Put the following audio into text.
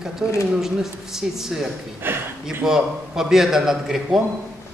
Которые нужны всей церкви. Ибо победа над грехом.